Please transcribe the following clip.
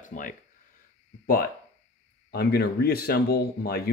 Mic. But I'm going to reassemble my